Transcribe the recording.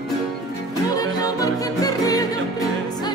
Io nella marchen de.